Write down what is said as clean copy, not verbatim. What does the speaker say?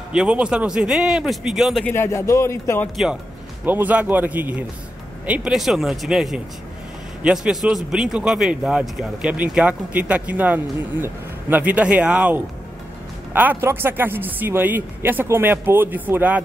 E eu vou mostrar pra vocês, lembra o espigão daquele radiador? Então, aqui, ó. Vamos agora aqui, guerreiros. É impressionante, né, gente? E as pessoas brincam com a verdade, cara. Quer brincar com quem tá aqui na vida real. Ah, troca essa caixa de cima aí. E essa colmeia podre, furada.